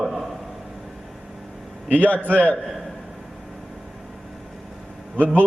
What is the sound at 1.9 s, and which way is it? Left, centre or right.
Speech, left.